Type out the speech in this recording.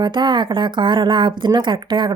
తర్వాత అక్కడ కారు అలా ఆపుతున్నా కరెక్ట్గా.